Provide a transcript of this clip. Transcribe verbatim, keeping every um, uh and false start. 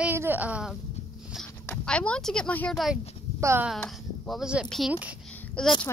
Uh, I want to get my hair dyed, uh, what was it, pink? That's my